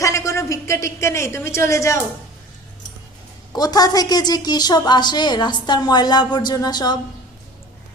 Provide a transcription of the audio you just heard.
এখানে কোনো ভিক্ষা টিক্ষা নেই, তুমি চলে যাও। কোথা থেকে যে কী সব আসে, রাস্তার ময়লা আবর্জনা সব।